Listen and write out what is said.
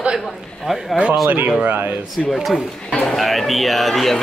I Quality arrives. CYT. All right, the